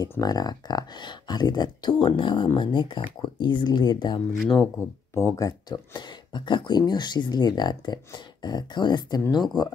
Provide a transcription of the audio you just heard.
Maraka, ali da to na vama nekako izgleda mnogo bogato. Pa kako im još izgledate? Kao da ste mnogo